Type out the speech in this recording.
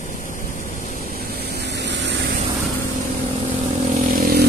(no speech)